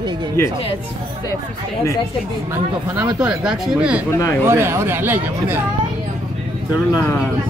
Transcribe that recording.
Yes. Yeah, it's there, 15. Ναι. Μαγνητοφωνάμε τώρα, εντάξει είναι; Μαγνητοφωνάει, ωραία. Ωραία, ωραία, λέγε μου, ναι. Θέλω να